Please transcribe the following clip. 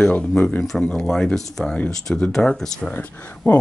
Moving from the lightest values to the darkest values. Well,